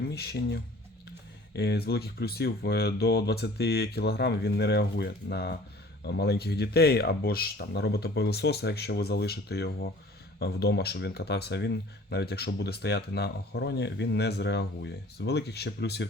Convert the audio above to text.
Приміщенні. З великих плюсів, до 20 кг він не реагує на маленьких дітей або ж там на робота-пилососа, якщо ви залишите його вдома, щоб він катався, він, навіть якщо буде стояти на охороні, він не зреагує. З великих ще плюсів.